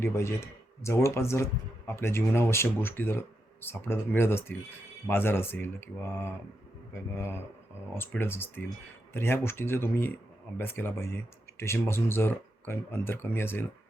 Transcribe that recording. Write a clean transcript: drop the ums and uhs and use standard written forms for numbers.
पाहिजेत. जवळपास जर आपल्या जीवनावश्यक गोष्टी जर सापडत मिळत असतील, बाजार असेल किंवा हॉस्पिटल्स असतील, तर ह्या गोष्टींचा तुम्ही अभ्यास केला पाहिजे. स्टेशनपासून जर अंतर कमी असेल.